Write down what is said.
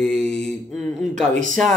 Un cabezazo.